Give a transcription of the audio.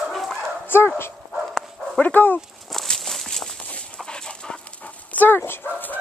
Search! Where'd it go? Search!